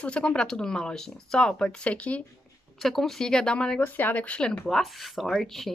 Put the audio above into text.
Se você comprar tudo numa lojinha só, pode ser que você consiga dar uma negociada com o chileno. Boa sorte!